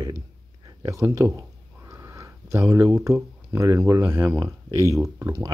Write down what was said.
এখন তো তাহলে উঠো। নরেন বলল, হ্যাঁ মা, এই উঠলুম।